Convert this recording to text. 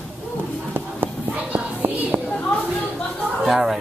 All right.